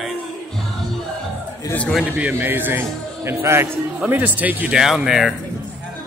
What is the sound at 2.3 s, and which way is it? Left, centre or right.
A man's voice, right.